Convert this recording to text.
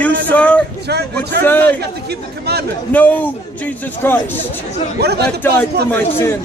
You, sir, would say, You have to keep the commandment. No, Jesus Christ that died for my sins.